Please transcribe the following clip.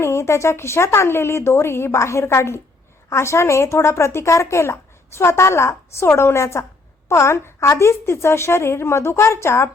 आणि त्याच्या खिशात आणलेली दोरी बाहेर काढली. आशाने थोडा प्रतिकार केला स्वतःला सोडवण्याचा, पण आधीच तिचं शरीर मधुकरच्या.